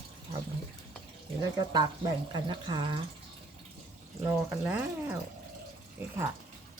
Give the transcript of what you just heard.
เดี๋ยวเราจะตักแบ่งกันนะคะ รอกันแล้ว นี่ค่ะ